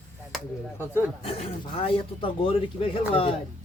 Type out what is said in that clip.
খেলছেন? ভাই, এত তা গরের কিভাবে খেলবাই?